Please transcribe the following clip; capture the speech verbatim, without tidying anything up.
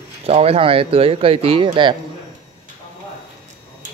Cho cái thằng này tưới cây tí đẹp.